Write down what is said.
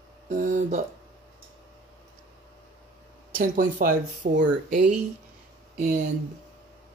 About 10.5 for A and